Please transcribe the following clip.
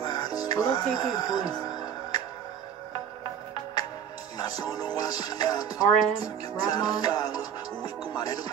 I love Tay-Tay's voice. RM, Rapmon.